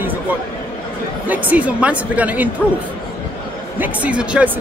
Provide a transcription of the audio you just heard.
But next season, Man City going to improve. Next season, Chelsea.